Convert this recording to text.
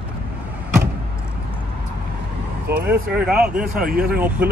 So this right out, this is how you guys are gonna pull.